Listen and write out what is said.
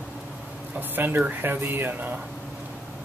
A Fender Heavy and a